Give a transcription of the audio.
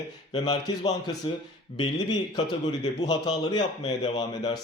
ve Merkez Bankası belli bir kategoride bu hataları yapmaya devam ederse.